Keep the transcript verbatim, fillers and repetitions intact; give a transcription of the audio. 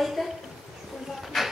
Ite.